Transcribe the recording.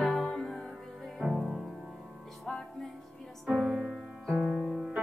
Wärme gelebt. Ich frag mich, wie das geht.